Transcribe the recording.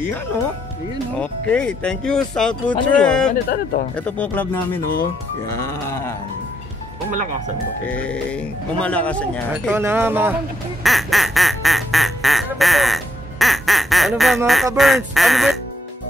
Yan oh. Ayan oh. Okay, thank you Southwoods Ano yun? Rep. Ano to? Ito po club namin oh. Yan. Kung malakasan ko. Okay. Kumalakasan niya. Ito na mga... Ano ba mga ka-Burns? Ano ba?